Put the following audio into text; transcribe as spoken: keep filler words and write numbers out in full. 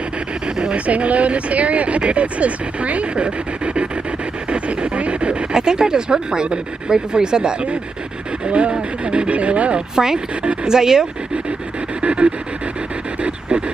You want to say hello in this area? I think that says Frank or... Is it Frank or... I think I just heard Frank right before you said that. Yeah. Hello? I think I heard him say hello. Frank? Is that you?